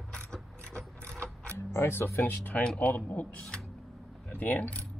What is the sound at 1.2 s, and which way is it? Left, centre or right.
Mechanisms, left.